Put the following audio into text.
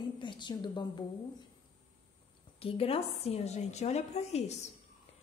Bem pertinho do bambu. Que gracinha, gente. Olha pra isso.